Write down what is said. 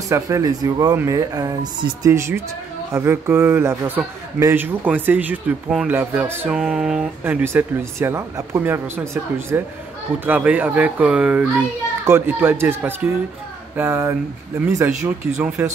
Ça fait les erreurs, mais insister juste avec la version. Mais je vous conseille juste de prendre la version 1 de cette logiciel, hein, la première version de cette logiciel, pour travailler avec le code étoile dièse, parce que la mise à jour qu'ils ont fait.